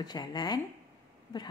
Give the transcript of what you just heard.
Berjalan.